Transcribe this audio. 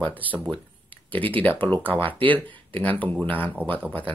Tersebut. Jadi tidak perlu khawatir dengan penggunaan obat-obatan.